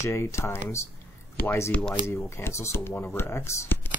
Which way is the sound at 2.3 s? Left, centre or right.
Left.